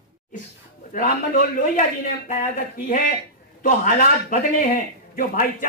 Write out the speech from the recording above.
इस राम मनोहर लोहिया जी ने क़यादत की है तो हालात बदले हैं। जो भाईचारा।